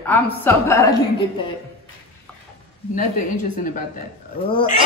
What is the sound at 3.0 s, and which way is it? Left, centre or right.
A woman's voice, left.